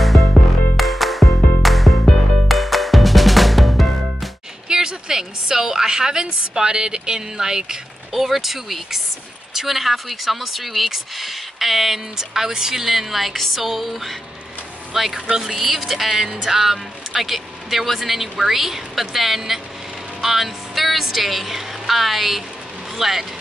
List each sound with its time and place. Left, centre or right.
0.0 s music: centre
4.6 s a sound: right
7.2 s speech: centre
8.1 s speech: centre
12.2 s speech: centre
15.1 s speech: right
15.6 s speech: centre